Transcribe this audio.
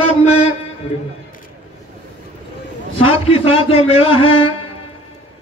में साथ ही साथ जो मेला है।